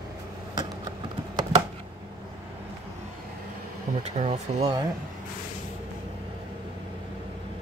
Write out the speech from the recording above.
I'm gonna turn off the light.